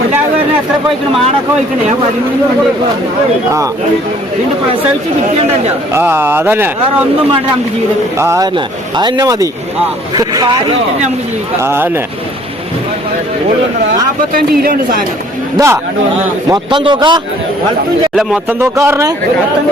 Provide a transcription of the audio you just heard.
എല്ലാവരും എത്ര പോയിക്കണ്? മാടൊക്കെ പോയിക്കണേ. ഞാൻ 13-ന് കൊണ്ടേക്ക് പറഞ്ഞു. ഇതിന്റെ പ്രസവിച്ച് കിട്ടിയണ്ടല്ലോ. ആ, അതന്നെ. വേറെ ഒന്നും വേണ്ട നമുക്ക് ജീവിതത്തിൽ. ആ, അതന്നെ, അതന്നെ മതി. പാല് വിറ്റിട്ട് നമുക്ക് ജീവിക്കാം. ആ, അതന്നെ. 45 കിലോ ഉണ്ട് സാധനം. ഇതാ മൊത്തം തൂക്ക. വളർത്തും. അല്ല, മൊത്തം തൂക്ക പറഞ്ഞേ.